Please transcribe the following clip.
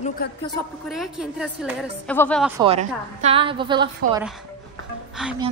No canto, porque eu só procurei aqui entre as fileiras. Eu vou ver lá fora. Tá. Tá, eu vou ver lá fora. Ai, minha